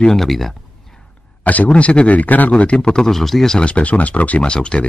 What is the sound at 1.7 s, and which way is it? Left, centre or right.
Speech, left.